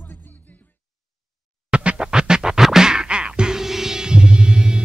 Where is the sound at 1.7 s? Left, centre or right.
Centre.